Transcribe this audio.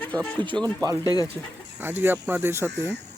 সব কিছু এখন পাল্টে গেছে। আজকে আপনাদের সাথে।